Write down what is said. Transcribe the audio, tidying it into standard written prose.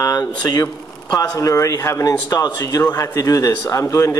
So you possibly already have it installed, so you don't have to do this. I'm doing